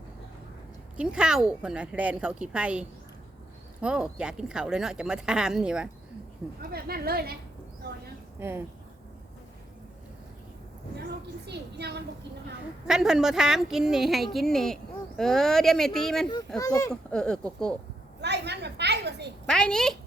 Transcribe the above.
กินข้าวเพิ่นว่าแลนเขาขี้ไผ่โอ้อยากกินข้าวเลยเนาะจะมาถามนี่วะ เอาแบบนั้นเลยนะตอนนี้ เออ ยังเรากินสิกินยังมันบ่กินน้ำเฮา คันเพิ่นบ่ถามกินนี่ให้กินนี่ เออเดี๋ยวแม่ตีมันเออโกโก้เออเออโกโก้ ไล่มันแบบไปว่าสิ ไปนี่